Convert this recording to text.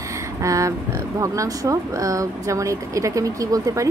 ভগ্নাংশ যেমন এটাকে আমি কি বলতে পারি?